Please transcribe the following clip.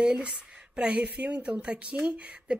Deles pra refil, então tá aqui.